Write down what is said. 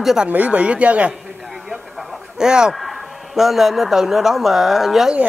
Trở thành mỹ vị hết trơn à, thấy không? Nó nên nó từ nơi đó mà nhớ nghe.